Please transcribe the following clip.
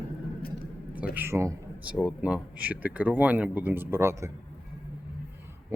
Так що це от на щити керування будемо збирати.